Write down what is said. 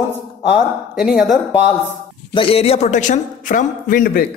or any other walls. The area protection from windbreak.